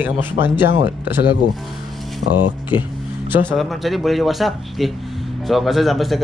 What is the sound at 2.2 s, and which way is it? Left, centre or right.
Speech, left.